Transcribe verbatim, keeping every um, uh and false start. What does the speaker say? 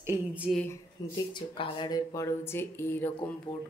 এই যে দেখছো কালারের পরেও যে এইরকম বোর্ড।